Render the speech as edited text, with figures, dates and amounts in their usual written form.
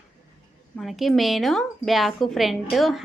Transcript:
మనకి main back front.